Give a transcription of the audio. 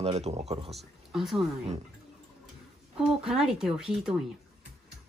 離れとも分かるはず。あ、そうなんや。うん。こうかなり手を引いとんや。